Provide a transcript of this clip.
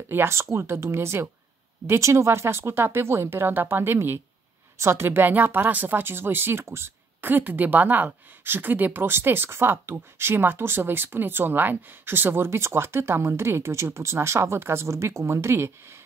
Îi ascultă Dumnezeu. De ce nu v-ar fi ascultat pe voi în perioada pandemiei? Sau trebuia neapărat să faceți voi circus? Cât de banal și cât de prostesc faptul și imatur să vă expuneți online și să vorbiți cu atâta mândrie, că eu cel puțin așa văd că ați vorbit cu mândrie.